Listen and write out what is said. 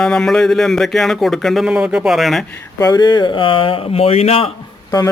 നമ്മൾ ഇതിൽ എന്തൊക്കെയാണ് കൊടുക്കേണ്ടതെന്നുള്ളതൊക്കെ പറയണേ. അപ്പോൾ അവർ മൊയ്ന.